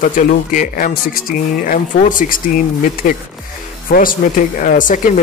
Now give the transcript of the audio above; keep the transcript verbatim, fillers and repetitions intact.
चलूँ कि M sixteen M four sixteen mythic, first mythic, second.